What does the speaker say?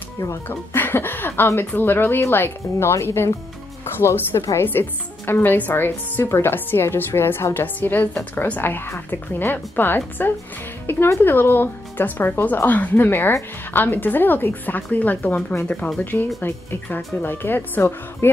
You're welcome. It's literally like not even close to the price. I'm really sorry, it's super dusty. I just realized how dusty it is. That's gross. I have to clean it, but ignore the little dust particles on the mirror. Doesn't it look exactly like the one from Anthropologie? Like exactly like it. So we